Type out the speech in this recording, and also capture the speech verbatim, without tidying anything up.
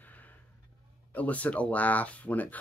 elicit a laugh when it